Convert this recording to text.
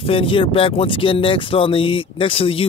Fan here, back once again next to the